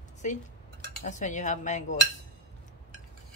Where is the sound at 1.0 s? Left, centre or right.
Centre.